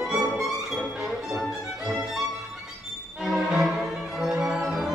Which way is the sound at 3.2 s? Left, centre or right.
Centre.